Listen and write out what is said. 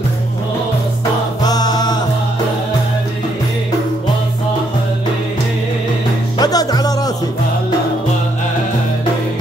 المصطفى وآله وصحبه. مدد على راسي.